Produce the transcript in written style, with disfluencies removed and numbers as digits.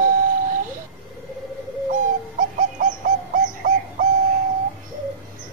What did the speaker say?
(no speech)